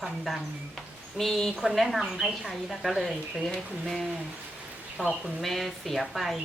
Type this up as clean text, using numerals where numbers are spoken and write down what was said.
ความดัน มีคนแนะนำให้ใช้นะก็เลยซื้อให้คุณแม่ พอคุณแม่เสียไป